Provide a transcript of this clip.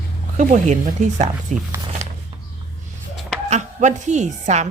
คือบ่เห็นวันที่ 30 อ่ะ วันที่